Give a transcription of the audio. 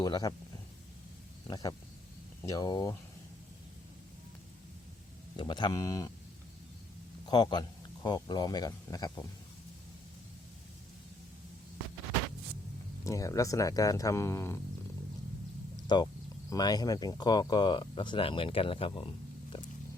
แล้วครับ นะครับ เดี๋ยว มาทำ ข้อก่อนคอกล้อมไปก่อนนะครับผม นี่ครับลักษณะการทำ ตอกไม้ให้มันเป็นข้อก็ลักษณะเหมือนกันนะครับผมกับ